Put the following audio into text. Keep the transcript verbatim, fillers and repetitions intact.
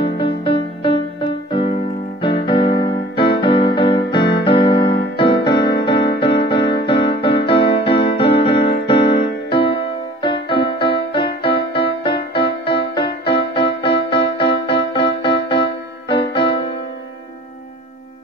(no speech)